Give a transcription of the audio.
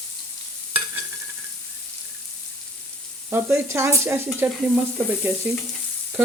आता ही छानशी अशी चटणी मस्तपैकी अशी.